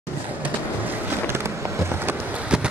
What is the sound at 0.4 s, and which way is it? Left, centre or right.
Train, right.